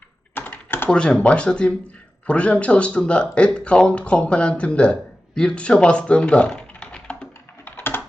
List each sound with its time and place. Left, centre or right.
0.4 s computer keyboard: left
0.9 s speech: centre